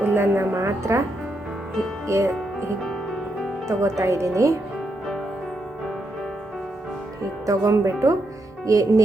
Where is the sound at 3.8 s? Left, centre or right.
Right.